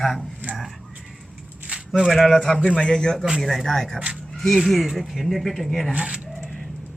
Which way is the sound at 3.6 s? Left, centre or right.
Centre.